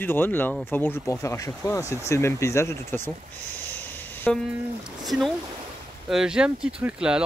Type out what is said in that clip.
Du drone là, enfin bon, je vais pas en faire à chaque fois, hein, c'est le même paysage de toute façon. Sinon, j'ai un petit truc là.